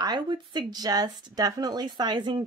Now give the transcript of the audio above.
I would suggest definitely sizing